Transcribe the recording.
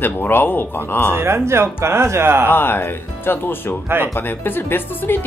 でもらおうかな。選んじゃおっかな、じゃあ。はい。じゃあどうしよう。はい。なんかね、別にベスト3って